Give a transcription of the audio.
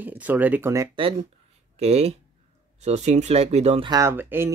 It's already connected. Okay, so seems like we don't have any